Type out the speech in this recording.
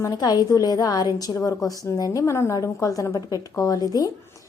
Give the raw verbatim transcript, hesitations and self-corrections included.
మనకి ఐదు లేదా ఆరు ఇంచుల వరకు వస్తుందండి. మనం నడుము కొలతను బట్టి పెట్టుకోవాలి ఇది.